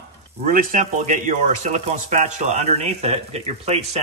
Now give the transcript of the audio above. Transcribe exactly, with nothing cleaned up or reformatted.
Really simple, get your silicone spatula underneath it, get your plate